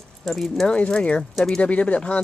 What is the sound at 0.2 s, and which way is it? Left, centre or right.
Speech, centre.